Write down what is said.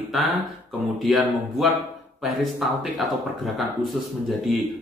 Kita, kemudian membuat peristaltik atau pergerakan usus menjadi